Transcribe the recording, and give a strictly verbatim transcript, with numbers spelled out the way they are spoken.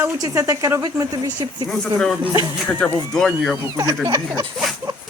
Научишся таке робити, ми тобі щипці купимо. Ну, це треба мені їхати або в Данію, або куди там їхати.